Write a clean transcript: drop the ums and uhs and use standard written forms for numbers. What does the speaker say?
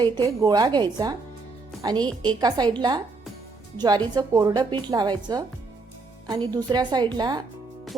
इथे गोळा घ्यायचा आणि एका साईडला ज्वारीचं कोरडं पीठ लावायचं आणि दुसऱ्या साईडला.